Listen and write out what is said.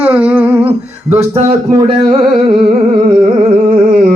దుష్టాత్ముడ.